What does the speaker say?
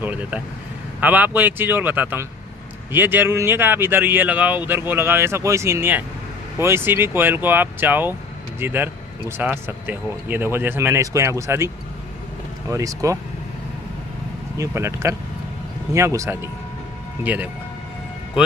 छोड़ देता है। अब आपको एक चीज़ और बताता हूँ, ये ज़रूरी नहीं है कि आप इधर ये लगाओ उधर वो लगाओ, ऐसा कोई सीन नहीं है। कोई सी भी कोयल को आप चाहो जिधर घुसा सकते हो। ये देखो जैसे मैंने इसको यहाँ घुसा दी और इसको यूँ पलट कर यहाँ घुसा दी, ये देखो। कोई।